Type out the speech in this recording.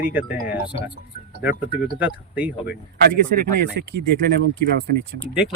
कहते हैं, দৃঢ় প্রতিযোগিতা থাকতেই হবে। আজকে স্যার এখানে এসে কি দেখলেন এবং কি ব্যবস্থা নিচ্ছেন? দেখলাম।